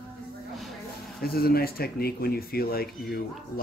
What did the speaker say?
This is a nice technique when you feel like you